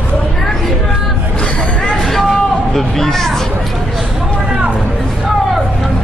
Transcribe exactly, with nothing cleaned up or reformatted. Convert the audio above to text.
The beast.